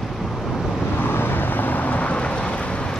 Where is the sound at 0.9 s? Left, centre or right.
Left.